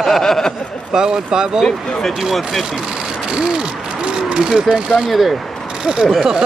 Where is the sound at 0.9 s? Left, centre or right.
Centre.